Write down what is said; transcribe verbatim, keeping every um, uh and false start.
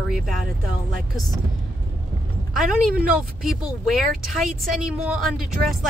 Worry about it though, like, cause I don't even know if people wear tights anymore under dress.